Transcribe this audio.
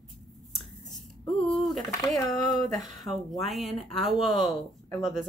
Ooh, got the Pueo, the Hawaiian owl. I love this.